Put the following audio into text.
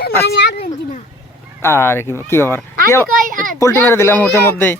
আমি আর্জেন্টিনা। আর কি ব্যাপার, পোল্ট্রি মেরে দিলাম মুহূর্তের মধ্যে।